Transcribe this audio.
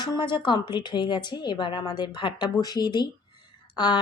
বাসন মাজা কমপ্লিট হয়ে গেছে, এবার আমাদের ভাতটা বসিয়ে দিই। আর।